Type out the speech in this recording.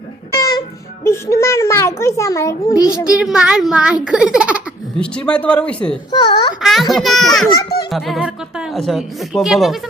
বিষ্ণুমার মার কইছে আমার। বৃষ্টির মার মার কইছে। বৃষ্টির মাই তোমার কইছে? আচ্ছা, বলো।